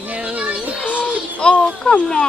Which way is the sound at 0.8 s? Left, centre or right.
Left.